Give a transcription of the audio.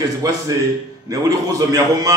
Bwase ne uli khusomya khuma.